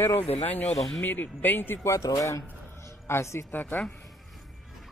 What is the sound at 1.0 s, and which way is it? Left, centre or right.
Speech, left.